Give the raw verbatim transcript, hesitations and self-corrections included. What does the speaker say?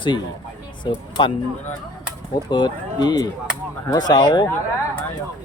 สี่เสิร์ฟปั่น หัวเปิดดี หัวเสา